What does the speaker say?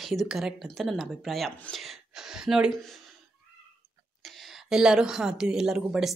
ಇದು ಕರೆಕ್ಟ್ ಅಂತ ನನ್ನ ಅಭಿಪ್ರಾಯ. ನೋಡಿ, ಎಲ್ಲರಿಗೂ ಬಡಿಸ್.